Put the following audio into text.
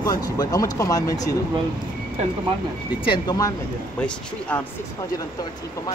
Country. But how much commandments you know? Well, 10 commandments. The 10 commandments. Yeah. But it's 613 commandments.